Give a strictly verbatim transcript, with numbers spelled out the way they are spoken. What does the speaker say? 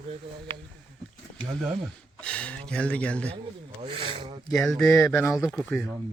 Geldi değil mi? Geldi geldi. Geldi, ben aldım kokuyu.